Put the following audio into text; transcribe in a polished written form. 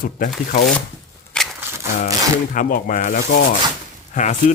สุดนะที่เขา เพิ่งทำออกมาแล้วก็ หาซื้อ